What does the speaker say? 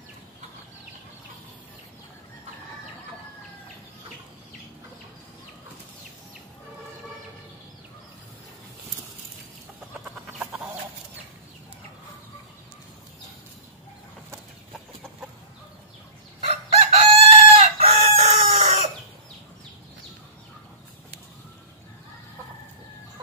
(no speech)